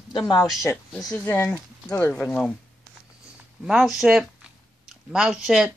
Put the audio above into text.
The mouse shit. This is in the living room. Mouse shit. Mouse shit.